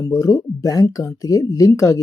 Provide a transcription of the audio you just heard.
Number bank ಖಾತೆಗೆ link ಆಗಿದೆ.